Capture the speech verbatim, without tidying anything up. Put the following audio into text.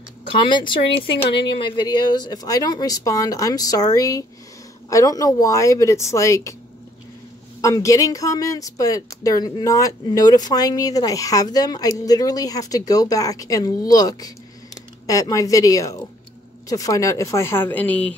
Comments or anything on any of my videos, if I don't respond, I'm sorry. I don't know why, but it's like I'm getting comments, but they're not notifying me that I have them. I literally have to go back and look at my video to find out if I have any.